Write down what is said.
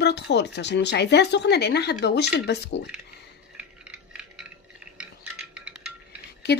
خالص عشان مش عايزاها سخنة لأنها هتبوش البسكوت. كده.